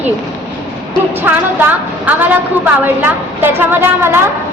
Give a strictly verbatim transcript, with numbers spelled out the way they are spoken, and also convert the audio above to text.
You. खूप छान होता, आम्हाला खूप आवडला. त्याच्यामध्ये आम्हाला.